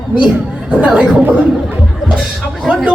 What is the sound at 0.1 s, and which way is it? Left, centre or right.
Speech, right.